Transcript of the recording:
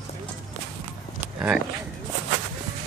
Alright.